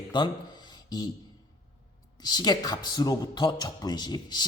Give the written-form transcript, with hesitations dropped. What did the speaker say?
했던 이 식의 값으로부터 적분식.